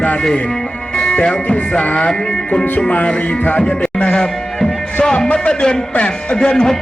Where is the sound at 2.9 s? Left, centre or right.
Left.